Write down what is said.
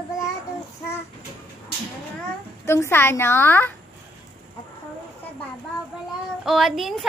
Tung sana? Atong sa babaw balaw. O, adin sa.